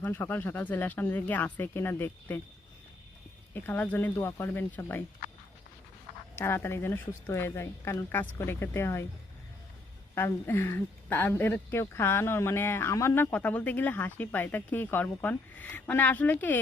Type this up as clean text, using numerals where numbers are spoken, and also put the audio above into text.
এখন সকাল সকাল চলে আসলাম যে গিয়ে আছে কিনা দেখতে। এ খালার জন্য দোয়া করবেন সবাই, তাড়াতাড়ি যেন সুস্থ হয়ে যায়, কারণ কাজ করে খেতে হয়। তাদের কেউ খাওয়ানোর মানে আমার না কথা বলতে গেলে হাসি পায়, তা কী করবো কন, মানে আসলে কি।